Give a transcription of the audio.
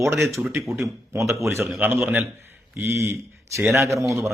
കോടതിയെ ചുരുട്ടിക്കൂട്ടി മോന്തക്ക് വലിച്ചെറിഞ്ഞു. കാരണം എന്ന് പറഞ്ഞാൽ ഈ ചേലാകർമ്മം എന്ന്